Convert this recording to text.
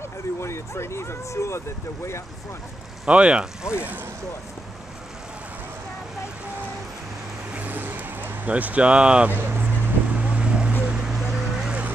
That'll be one of your trainees, I'm sure, that they're way out in front. Oh yeah. Oh yeah, of course. Nice job.